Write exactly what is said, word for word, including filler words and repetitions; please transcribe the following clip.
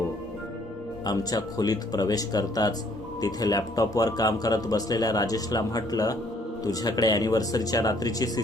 आमच्या खोलीत प्रवेश करताच तिथे लॅपटॉपवर काम करत बसलेल्या राजेशला म्हटलं, तुझ्याकडे अॅनिव्हर्सरीच्या रात्रीची.